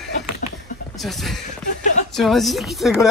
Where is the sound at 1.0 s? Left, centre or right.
Centre.